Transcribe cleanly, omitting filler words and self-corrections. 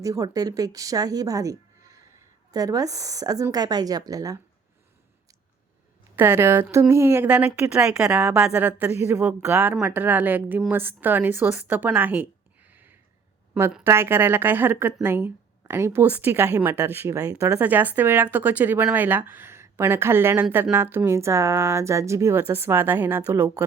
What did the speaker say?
अगदी हॉटेलपेक्षाही भारी. तर बस, अजून काय पाहिजे आपल्याला? तर तुम्ही एकदा नक्की ट्राय करा. बाजारात तर हिरवंगार मटर आलं, अगदी मस्त आणि स्वस्त पण आहे. मग ट्राय करायला काही हरकत नाही आणि पौष्टिक आहे मटारशिवाय. थोडासा जास्त वेळ लागतो कचोरी बनवायला, पण खाल्ल्यानंतर ना तुमचा ज्या जिभेवरचा स्वाद आहे ना तो लवकर.